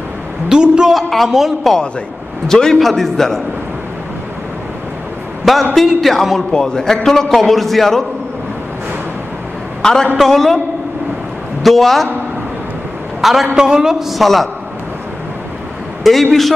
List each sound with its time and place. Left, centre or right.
0.5 s a woman's voice: centre
0.9 s a man's voice: centre
2.4 s a man's voice: centre
5.4 s a man's voice: centre
6.5 s a man's voice: centre
9.8 s a sound: centre
10.1 s a man's voice: centre
11.6 s a man's voice: centre
13.2 s a man's voice: centre
16.0 s a man's voice: centre